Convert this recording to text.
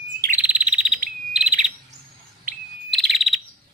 (no speech)